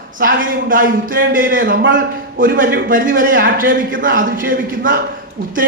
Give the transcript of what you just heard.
സാഹചര്യമുണ്ടായി. ഉത്തരേന്ത്യയിലെ നമ്മൾ ഒരു പരിധിവരെ ആക്ഷേപിക്കുന്ന, അധിക്ഷേപിക്കുന്ന.